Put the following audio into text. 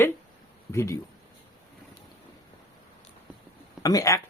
Video. আমি এক।